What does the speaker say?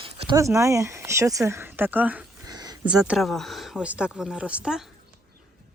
Хто знає, що це така за трава? Ось так вона росте.